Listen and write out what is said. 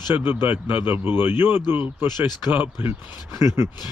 Ще додати треба було йоду по 6 капель.